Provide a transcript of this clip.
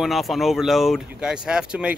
Off on overload. You guys have to make